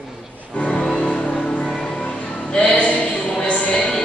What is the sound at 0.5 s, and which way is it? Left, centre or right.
Music, left.